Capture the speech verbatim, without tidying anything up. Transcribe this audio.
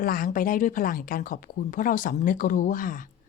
ล้างไปได้ด้วยพลังแห่งการขอบคุณ เพราะเราสำนึกรู้ค่ะ